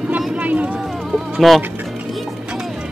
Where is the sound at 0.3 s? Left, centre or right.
Right.